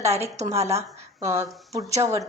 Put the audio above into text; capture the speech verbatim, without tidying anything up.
Direct तुम्हाला पुढच्या वर.